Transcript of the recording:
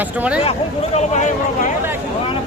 কাস্টমারে?